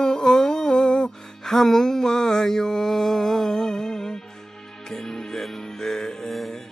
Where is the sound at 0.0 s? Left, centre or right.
Left.